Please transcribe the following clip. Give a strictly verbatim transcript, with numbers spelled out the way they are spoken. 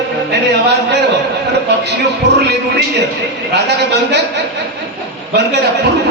એને અવાજ કર્યો અને પક્ષીઓ ફુર લઈને ઉડી ગયા. રાજા કે બંધ કર, બંધ કર. ફુર.